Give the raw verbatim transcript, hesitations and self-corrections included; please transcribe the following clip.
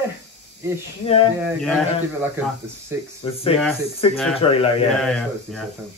Ish. Yeah. Yeah. Yeah. I give it like a, a six. A six, Yeah. Yeah. six for trailer, yeah. Yeah, yeah, yeah. Six.